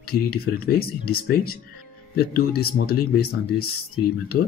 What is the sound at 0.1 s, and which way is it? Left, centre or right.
Speech, left.